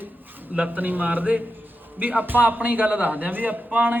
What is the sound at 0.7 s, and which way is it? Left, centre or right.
A man's voice, right.